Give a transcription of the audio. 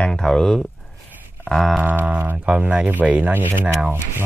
Ăn thử coi hôm nay cái vị nó như thế nào.